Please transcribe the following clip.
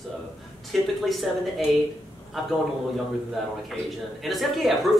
So typically 7 to 8. I've gone a little younger than that on occasion. And it's FDA approved.